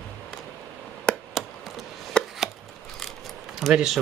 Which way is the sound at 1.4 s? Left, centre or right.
Centre.